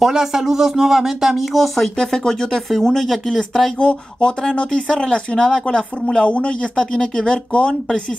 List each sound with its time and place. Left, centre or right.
0.0 s speech: centre
3.7 s speech: left
6.2 s speech: left